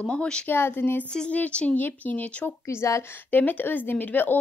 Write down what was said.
Hoş geldiniz. Sizler için yepyeni çok güzel Demet Özdemir ve